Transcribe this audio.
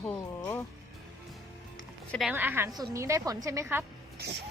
โห แสดงว่าอาหารสูตรนี้ได้ผลใช่ไหมครับ?